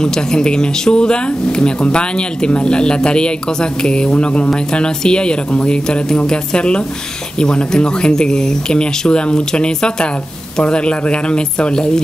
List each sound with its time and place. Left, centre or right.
0.0 s speech: centre